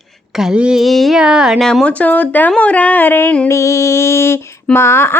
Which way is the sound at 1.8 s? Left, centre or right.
Left.